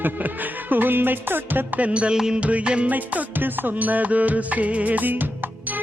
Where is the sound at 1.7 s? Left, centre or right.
Right.